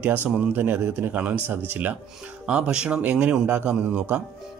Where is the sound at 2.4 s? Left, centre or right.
Centre.